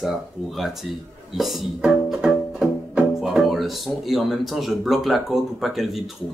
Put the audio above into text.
Ça pour gratter ici, pour avoir le son, et en même temps je bloque la corde pour pas qu'elle vibre trop.